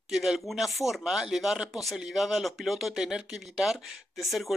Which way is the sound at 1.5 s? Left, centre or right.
Centre.